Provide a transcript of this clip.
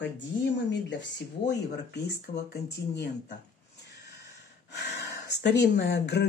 Необходимыми для всего европейского континента. Старинная.